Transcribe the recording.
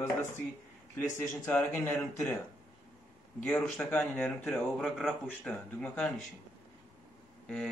بەس دەستی PlayStation 4ەکەی نەرمترە، گێڕ و شتەکانی نەرمترە، ئەوە بڕەک ڕەق و شتە دوگمەکانیشی.